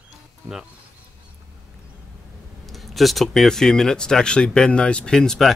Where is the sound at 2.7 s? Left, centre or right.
Centre.